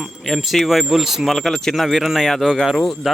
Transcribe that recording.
ఎంసీవై bulls మొలకల చిన్న వీరన్న యాదవ్ గారు.